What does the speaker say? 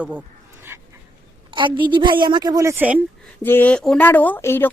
দেবো। এক দিদিভাই আমাকে বলেছেন যে ওনারও এইরকম।